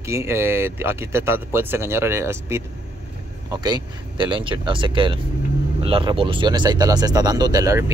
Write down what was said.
Aquí puedes engañar el speed, ok, del engine. Así que las revoluciones ahí te las está dando del RPM.